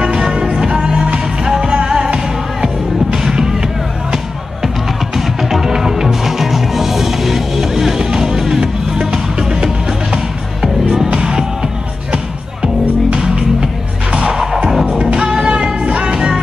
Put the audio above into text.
Our lives, our lives.